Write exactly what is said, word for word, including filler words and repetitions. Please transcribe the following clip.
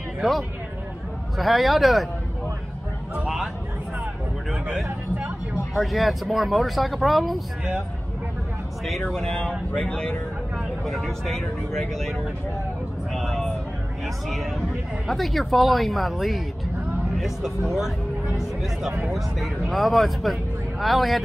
Cool. So how y'all doing? It's hot, but we're doing good. Heard you had some more motorcycle problems? Yeah. Stator went out, regulator. They put a new stator, new regulator, uh, E C M. I think you're following my lead. It's the fourth. It's the fourth stator. Oh, it's, but I only had